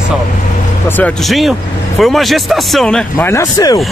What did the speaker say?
Obra. Tá certo, Ginho? Foi uma gestação, né? Mas nasceu.